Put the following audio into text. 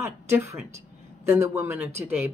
Different than the woman of today.